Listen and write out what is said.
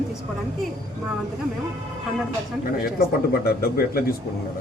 తీసుకోవడానికి మా వంతుగా మేము 100% ఎట్లా పట్టుబడ్డారు? డబ్బు ఎట్లా తీసుకుంటున్నారు?